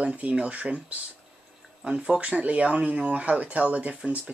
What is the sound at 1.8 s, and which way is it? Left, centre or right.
Speech, centre.